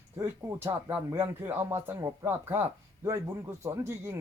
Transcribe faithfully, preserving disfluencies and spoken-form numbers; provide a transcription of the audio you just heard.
คือกู้ชาติบ้านเมืองคือเอามาสงบราบคาบด้วยบุญกุศลที่ยิ่ง